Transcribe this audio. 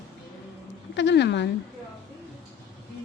Ang tagal naman.